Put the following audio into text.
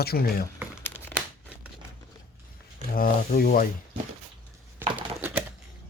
파충류예요. 아, 그리고 요 아이.